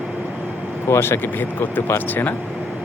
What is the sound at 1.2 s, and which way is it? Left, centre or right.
Speech, left.